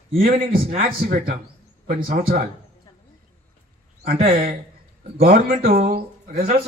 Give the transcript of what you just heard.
Evening snacks పెట్టాం కొన్ని సంవత్సరాలు. అంటే గవర్నమెంట్ రిజల్ట్స్.